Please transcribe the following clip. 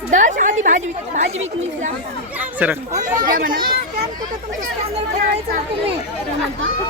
दश आधी भाजी भाजी विकली. सर. द्या म्हणा. स्कॅन कुठे तुमचं? स्कॅनर ठेवायचं ना तुम्ही.